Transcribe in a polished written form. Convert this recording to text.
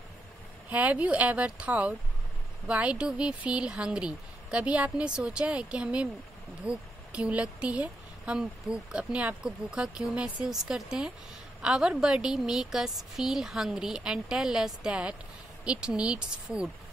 Have you ever thought why do we feel hungry? कभी आपने सोचा है कि हमें भूख क्यों लगती है, हम अपने आप को भूखा क्यों महसूस करते हैं? Our body make us feel hungry and tell us that it needs food.